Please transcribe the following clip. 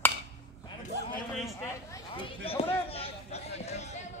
Don't waste it. Coming in.